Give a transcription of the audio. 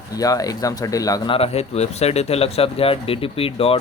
या एक्झामसाठी लागणार आहेत. वेबसाईट इथे लक्षात घ्या, DTP.